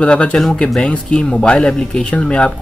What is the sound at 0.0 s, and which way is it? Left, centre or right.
Speech, left.